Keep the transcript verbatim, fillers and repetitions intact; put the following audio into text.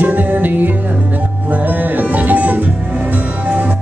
In the end, and I'm glad that he did.